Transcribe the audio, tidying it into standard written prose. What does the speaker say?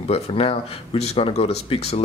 But for now, we're just gonna go to Speak.